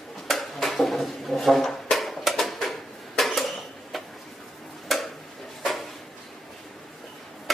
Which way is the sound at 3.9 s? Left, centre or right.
Centre.